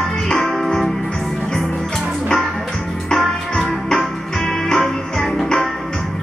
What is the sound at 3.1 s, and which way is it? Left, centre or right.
Music, centre.